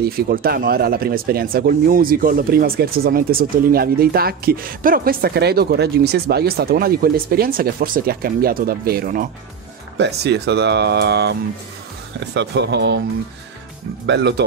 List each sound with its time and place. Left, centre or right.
0.0 s speech: right
12.4 s speech: right
14.0 s speech: right